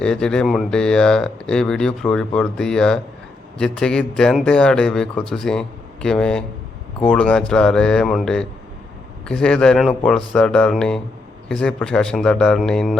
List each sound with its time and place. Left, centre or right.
0.0 s speech: centre